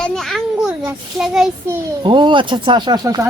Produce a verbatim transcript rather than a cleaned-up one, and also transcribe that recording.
আমি আঙ্গুর গাছ লাগাইছি। ও আচ্ছা আচ্ছা, আসো আসো আসো।